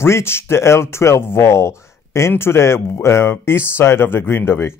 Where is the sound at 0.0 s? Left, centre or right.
Left.